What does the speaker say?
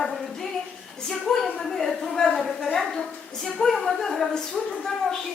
Людини, з якою ми провели референдум, з якою ми виграли суд у Даноші.